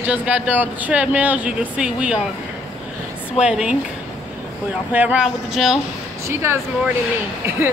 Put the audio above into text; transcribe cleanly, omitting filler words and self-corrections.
Just got done with the treadmills. You can see we are sweating. We don't play around with the gym. She does more than me.